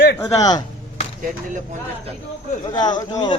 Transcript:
ওটা সেট নিলে 50 টাকা। ওটা।